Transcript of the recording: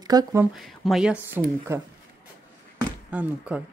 Как вам моя сумка? А ну-ка.